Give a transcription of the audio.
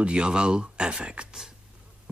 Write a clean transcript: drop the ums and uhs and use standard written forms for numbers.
Studiował efekt.